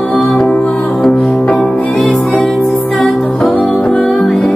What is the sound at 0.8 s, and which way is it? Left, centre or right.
Music, centre.